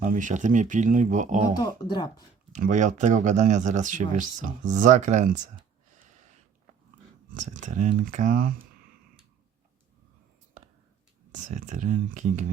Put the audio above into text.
Mamisia, ty mnie pilnuj, bo o, No to drap. Bo ja od tego gadania zaraz się, wiesz co, zakręcę. Cytrynka. Cytrynki.